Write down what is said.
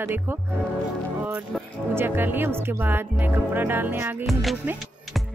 देखो, और पूजा कर लिए। उसके बाद मैं कपड़ा डालने आ गई हूँ धूप में।